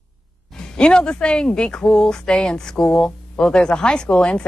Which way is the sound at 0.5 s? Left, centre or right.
Left.